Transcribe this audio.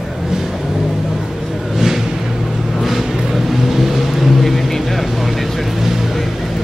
Enligt min erfarenhet så är det.